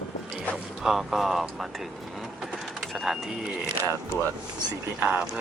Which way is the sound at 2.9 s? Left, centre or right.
Centre.